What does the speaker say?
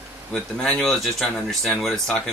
With the manual, is just trying to understand what it's talking